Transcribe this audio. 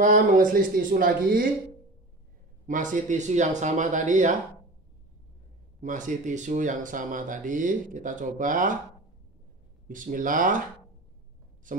Mengeslis tisu lagi. Masih tisu yang sama tadi ya. Masih tisu yang sama tadi. Kita coba. Bismillah.